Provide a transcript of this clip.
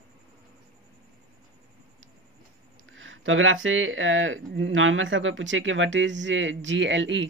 तो अगर आपसे नॉर्मल सा कोई पूछे कि what is GLE,